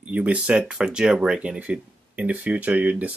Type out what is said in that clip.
You'll be set for jailbreaking if you in the future you decide.